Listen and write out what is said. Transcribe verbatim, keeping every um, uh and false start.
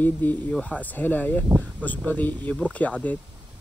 Saliidii iyo waxaa is helaya cusbadii iyo burkii caddeed.